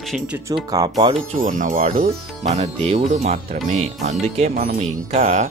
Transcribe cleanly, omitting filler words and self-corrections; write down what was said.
రక్షించుచు కాపాడుచు ఉన్నవాడు మన దేవుడు మాత్రమే. అందుకే మనము ఇంకా